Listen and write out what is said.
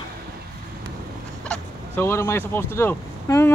So what am I supposed to do?